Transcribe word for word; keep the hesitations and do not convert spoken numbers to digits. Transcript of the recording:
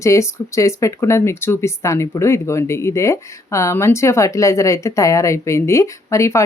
చేసుకు చేసి పెట్టుకున్నది మీకు చూపిస్తాను ఇప్పుడు. ఇదిగోండి, ఇదే మంచిగా ఫర్టిలైజర్ అయితే తయారైపోయింది. మరి.